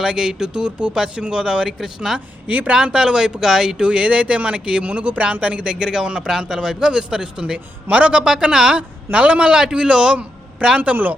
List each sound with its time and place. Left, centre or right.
0.0 s a man's voice: centre
2.5 s speech: right
2.7 s speech: centre
3.8 s a man's voice: right
4.8 s a man's voice: right
8.2 s speech: centre
9.1 s speech: right
9.5 s a man's voice: centre
10.2 s a sound: right